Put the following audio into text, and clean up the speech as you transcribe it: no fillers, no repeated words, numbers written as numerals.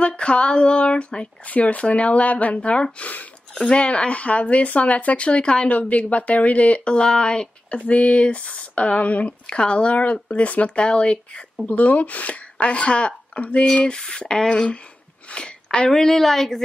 The color, like seriously, now lavender. Then I have this one that's actually kind of big, but I really like this color, this metallic blue. I have this, and I really like